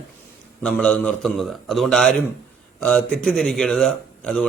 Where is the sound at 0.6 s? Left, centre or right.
Centre.